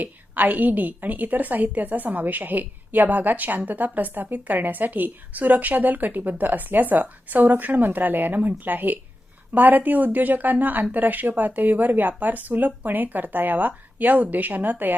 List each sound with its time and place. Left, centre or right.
0.0 s a woman's voice: right